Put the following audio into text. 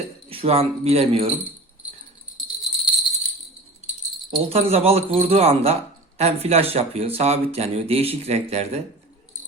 Şu an bilemiyorum. Oltanıza balık vurduğu anda hem flash yapıyor, sabit yanıyor, değişik renklerde.